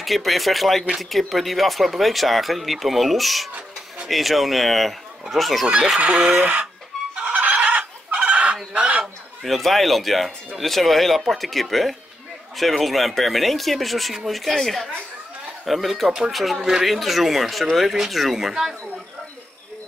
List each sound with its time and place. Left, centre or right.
0.0 s speech: centre
5.9 s speech: right
7.2 s chicken: right
8.7 s fowl: right
9.4 s speech: centre